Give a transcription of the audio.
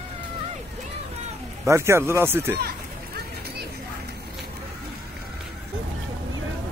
Berker, здравствуйте.